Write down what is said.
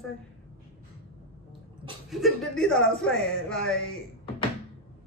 You thought I was playing, like.